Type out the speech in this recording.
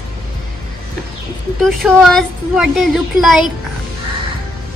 To show us what they look like.